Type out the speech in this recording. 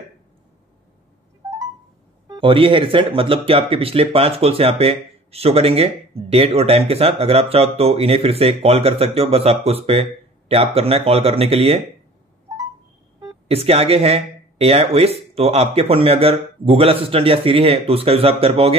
और ये है रिसेंट, मतलब कि आपके पिछले 5 कॉल्स यहाँ पे शो करेंगे डेट और टाइम के साथ। अगर आप चाहो तो इन्हें फिर से कॉल कर सकते हो, बस आपको उस पर टैप करना है कॉल करने के लिए। इसके आगे है AI voice, तो आपके फोन में अगर गूगल असिस्टेंट या सीरी है तो उसका यूज आप कर पाओगे।